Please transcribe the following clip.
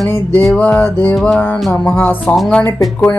దేవా దేవా నమః సాంగ్ అని పెట్టుకొని.